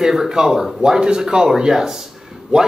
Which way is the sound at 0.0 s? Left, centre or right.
Centre.